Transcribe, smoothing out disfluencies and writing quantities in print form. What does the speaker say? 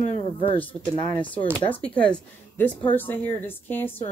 In reverse with the Nine of Swords. That's because this person here, this Cancer